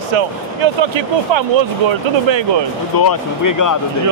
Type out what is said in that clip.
E eu tô aqui com o famoso Gordo. Tudo bem, Gordo? Tudo ótimo, obrigado, Dave.